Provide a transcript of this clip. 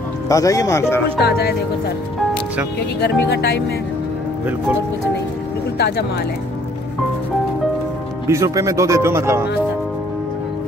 ताज़ा ही माल सारा? बिल्कुल ताज़ा है देखो सर। अच्छा, क्योंकि गर्मी का टाइम है। बिल्कुल, और कुछ नहीं, बिल्कुल ताज़ा माल है। 20 रुपए में दो देते हो मतलब आप? हाँ सर।